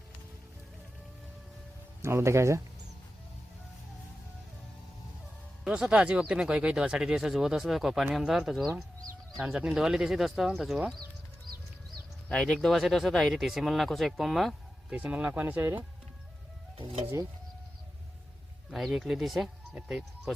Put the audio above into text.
હવે દેખાય છે દોસ્તો. તો આજે વખતે મેં કઈ કઈ દવા છાંટી રહ્યો છે જુઓ દોસ્તો. કપાની અંદર તો જુઓ, ત્રણ જાતની દવા લીધી છે દોસ્તો. તો જુઓ, આયરી એક દવા છે દોસ્તો. તો આયરી 30 ml નાખું છું એક પંપમાં, 30 ml નાખવાની છે. આયરી બીજી આયરી એક લીધી છે. એટલે.